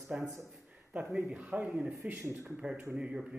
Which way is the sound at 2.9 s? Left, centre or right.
Centre.